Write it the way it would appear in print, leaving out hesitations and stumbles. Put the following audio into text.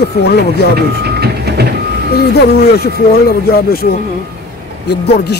Four level garbage. You got to raise four level garbage, so you got to.